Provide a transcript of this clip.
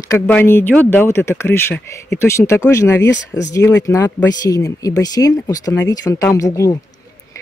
Как баня идет, да, вот эта крыша, и точно такой же навес сделать над бассейном. И бассейн установить вон там в углу.